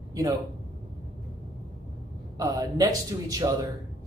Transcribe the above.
You know, next to each other.